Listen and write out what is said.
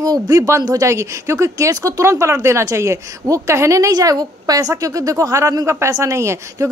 वो भी बंद हो जाएगी, क्योंकि केस को तुरंत पलट देना चाहिए। वो कहने नहीं जाए वो पैसा, क्योंकि देखो हर आदमी का पैसा नहीं है, क्योंकि।